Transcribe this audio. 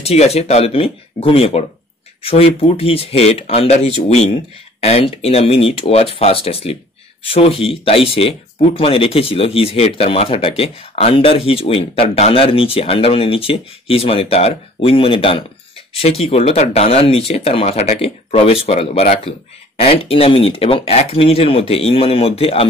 ঠিক আছে, তাহলে তুমি ঘুমিয়ে পড়ো। So he put his head under his wing and in a minute was fast asleep. So he, তাই সে, পুট মানে রেখেছিল, his head তার মাথাটাকে, under his wing তার ডানার নিচে, আন্ডার মানে নিচে, হিজ মানে তার, উইং মানে ডানা। সে কি করলো? তার ডানার নিচে তার মাথাটাকে প্রবেশ করালো বা রাখলো। And in a minute, এবং এক মিনিটের মধ্যে, ইন মানে মধ্যে, আ